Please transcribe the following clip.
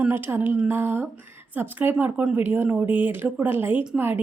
ನನ್ನ ಚಾನಲನ್ನು ಸಬ್ಸ್ಕ್ರೈಬ್ ಮಾಡ್ಕೊಂಡು ವಿಡಿಯೋ ನೋಡಿ, ಎಲ್ಲರೂ ಕೂಡ ಲೈಕ್ ಮಾಡಿ.